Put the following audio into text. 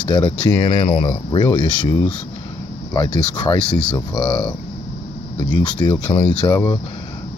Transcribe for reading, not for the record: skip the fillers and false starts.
Instead of keying in on the real issues, like this crisis of the youth still killing each other.